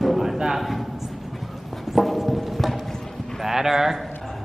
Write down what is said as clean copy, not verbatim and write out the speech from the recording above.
Eyes up. Better.